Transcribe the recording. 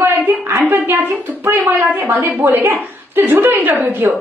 गएको थियौँ, हामी पनि त्यहाँ थियौँ, थुप्रै महिला थिए भन्दै बोले क्या। त्यो झुटो इन्टरभ्यू थियो।